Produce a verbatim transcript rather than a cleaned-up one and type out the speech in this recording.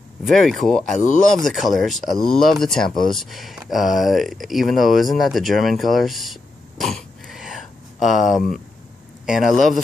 Very cool. I love the colors. I love the tampos. Uh, even though, isn't that the German colors? um, and I love the